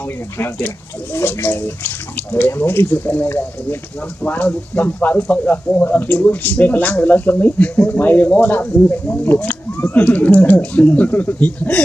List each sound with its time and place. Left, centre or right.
1.1 s speech: left
4.2 s speech: left
10.0 s speech: left